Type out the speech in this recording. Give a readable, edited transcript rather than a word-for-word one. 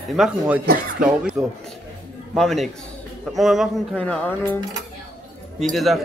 Wir machen heute nichts, glaube ich. So, machen wir nichts. Was wollen wir machen? Keine Ahnung. Wie gesagt,